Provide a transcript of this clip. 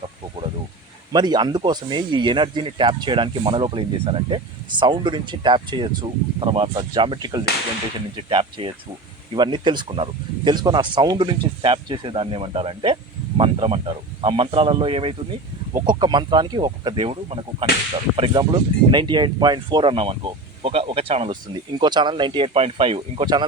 తప్పుకోకూడదు. మరి అందుకోసమే ఈ ఎనర్జీని ట్యాప్ చేయడానికి మన లోపల ఏం చేశారంటే సౌండ్ నుంచి ట్యాప్ చేయొచ్చు, తర్వాత జామెట్రికల్ రిప్రజెంటేషన్ నుంచి ట్యాప్ చేయొచ్చు, ఇవన్నీ తెలుసుకున్నారు. తెలుసుకుని ఆ సౌండ్ నుంచి ట్యాప్ చేసేదాన్ని ఏమంటారంటే మంత్రం అంటారు. ఆ మంత్రాలలో ఏమవుతుంది, ఒక్కొక్క మంత్రానికి ఒక్కొక్క దేవుడు మనకు కనిపిస్తారు. ఫర్ ఎగ్జాంపుల్ 98.4 అన్నాం అనుకో, ఒక ఛానల్ వస్తుంది, ఇంకో ఛానల్ 98.5, ఇంకో ఛానల్.